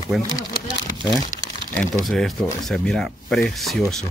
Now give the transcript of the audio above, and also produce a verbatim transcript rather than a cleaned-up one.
Cuenta, ¿eh? Entonces esto se mira precioso.